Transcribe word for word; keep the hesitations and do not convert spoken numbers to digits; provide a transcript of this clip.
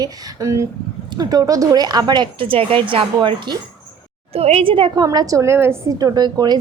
টোটো ধরে আবার একটা জায়গায় যাব আর কি। তো এই যে দেখো, আমরা চলেও এসেছি টোটোয় করে।